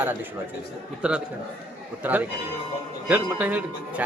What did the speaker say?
ಅಧ್ಯಕ್ಷರು? ಉತ್ತರಾಧಿಕಾರಿ. ಉತ್ತರಾಧಿಕಾರಿ. ಹೇಳ್ರಿ, ಮಠ ಹೇಳ್ರಿ.